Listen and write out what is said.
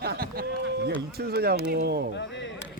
니가 이춘수냐고.